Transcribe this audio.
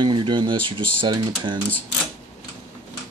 When you're doing this, you're just setting the pins.